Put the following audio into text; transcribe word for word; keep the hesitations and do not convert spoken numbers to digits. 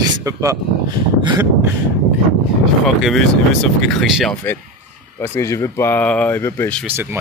Je sais pas. Je crois qu'il veut, il veut sauf que cricher en fait. Parce que je veux pas, je veux pas échouer cette.